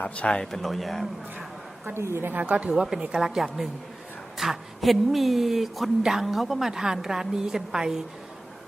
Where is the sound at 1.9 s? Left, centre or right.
Right.